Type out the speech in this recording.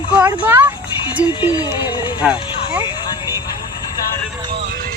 করবো জুটিয়ে। হ্যাঁ। হ্যাঁ।